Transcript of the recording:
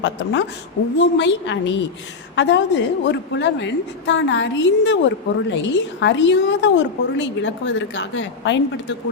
பார்த்தோம்னா உவமை அணி. அதாவது ஒரு புலவன் தான் அறிந்த ஒரு பொருளை அறியாத ஒரு பொருளை விளக்குவதற்காக பயன்படுத்தக்கூடிய.